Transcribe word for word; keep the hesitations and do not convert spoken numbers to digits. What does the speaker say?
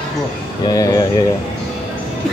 Yeah, yeah, yeah, yeah, yeah.